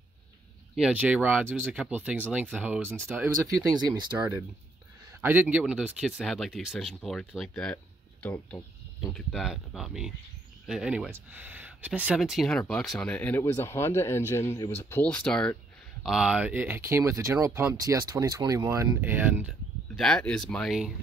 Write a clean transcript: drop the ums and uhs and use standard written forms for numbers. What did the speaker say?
Yeah, J-rods. It was a couple of things, the length of hose and stuff. It was a few things to get me started. I didn't get one of those kits that had like the extension pole or anything like that. Don't get that about me. Anyways, I spent 1,700 bucks on it, and it was a Honda engine. It was a pull start. It came with a General Pump TS 2021, and that is my